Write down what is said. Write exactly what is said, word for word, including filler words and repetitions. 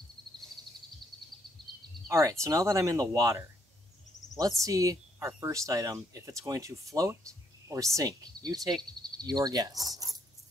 All right, so now that I'm in the water, let's see our first item, if it's going to float or sink. You take your guess.